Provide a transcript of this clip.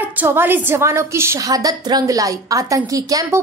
44 जवानों की शहादत रंग लाई, आतंकी कैंपों।